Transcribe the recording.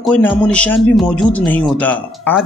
कोई नामो निशान भी मौजूद नहीं होता। आज।